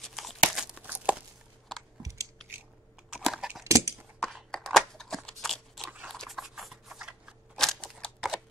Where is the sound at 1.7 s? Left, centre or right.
Centre.